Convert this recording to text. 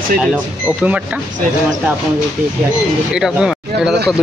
Hello. OP ମାର୍ଟଟା? OP ମାର୍ଟଟା ଆପଣ ଯେଉଁଠି ଏଠି ଆସିଛନ୍ତି। ଏଇଟା ଓପି ମାର୍ଟ। ଏଇଟା ଦେଖ।